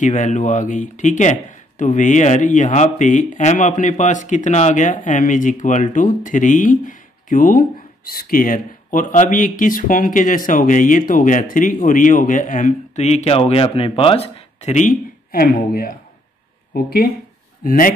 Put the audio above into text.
की वैल्यू आ गई, ठीक है। तो वेयर यहाँ पे m अपने पास कितना आ गया, m is equal to 3q square। और अब ये किस फॉर्म के जैसा हो गया, ये तो हो गया 3 और ये हो गया m, तो ये क्या हो गया अपने पास 3m हो गया। Okay, next.